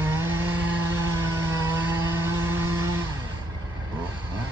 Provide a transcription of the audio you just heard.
(no speech)